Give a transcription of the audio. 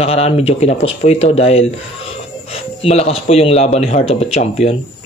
Nakaraan medyo kinapos po ito dahil malakas po yung laban ni Heart of a Champion.